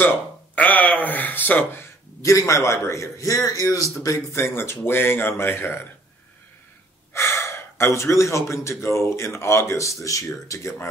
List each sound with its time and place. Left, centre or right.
0.6 s speech: left
7.2 s speech: left